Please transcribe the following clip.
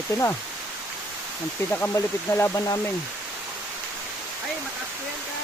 Ito na. Ang pinakamalupit na laban namin. Ay, mataas ko yan.